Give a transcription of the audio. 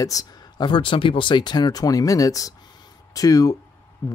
I've heard some people say 10 or 20 minutes to